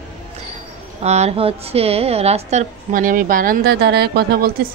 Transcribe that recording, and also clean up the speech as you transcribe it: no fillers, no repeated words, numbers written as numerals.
আর হচ্ছে রাস্তার মানে আমি বারান্দায় দাঁড়ায় কথা বলতেছি।